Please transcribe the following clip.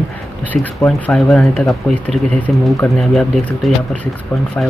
तो 6.51 आने तक आपको इस तरीके से इसे मूव करना है। अभी आप देख सकते हो यहाँ पर 6.5।